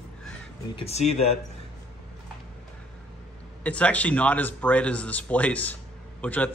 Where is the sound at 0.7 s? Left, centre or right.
Left.